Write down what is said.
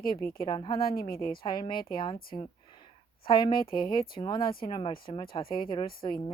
위기란 하나님이 내 삶에 대해 증언하시는 말씀을 자세히 들을 수 있는.